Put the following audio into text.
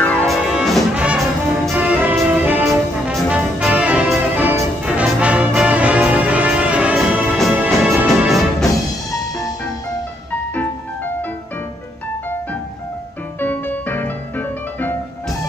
(no speech)